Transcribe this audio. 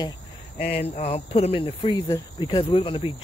And put them in the freezer because we're going to be